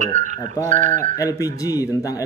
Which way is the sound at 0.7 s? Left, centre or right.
Right.